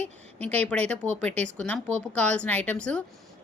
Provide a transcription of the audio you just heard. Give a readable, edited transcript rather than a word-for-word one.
ఇంకా ఇప్పుడైతే పోపు పెట్టేసుకుందాం. పోపుకు కావాల్సిన ఐటమ్స్.